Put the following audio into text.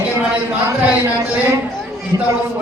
ಮಾಡಿದ್ರೆ ಮಾತ್ರ ಏನಾಗ್ತದೆ, ಇಂಥ ಒಂದು.